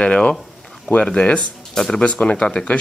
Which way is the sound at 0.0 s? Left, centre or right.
Left.